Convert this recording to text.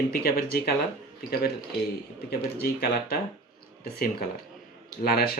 পিকআপের যে কালার, পিকআপের যেই কালারটা, এটা সেম কালার। লারার।